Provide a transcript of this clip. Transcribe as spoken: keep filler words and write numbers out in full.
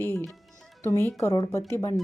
येईल. तुम्ही करोडपती बनणार.